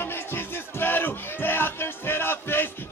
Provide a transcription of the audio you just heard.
Me desespero, é a terceira vez.